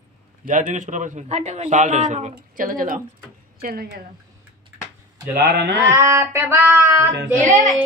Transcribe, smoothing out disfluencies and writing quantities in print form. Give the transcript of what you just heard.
जा देंगे छोटा बच्चा साल 150 का। चलो चलो चलो चलो। जला रहा ना। Happy birthday.